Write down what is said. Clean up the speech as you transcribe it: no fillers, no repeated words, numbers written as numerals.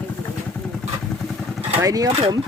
ไซส์นี้ครับผม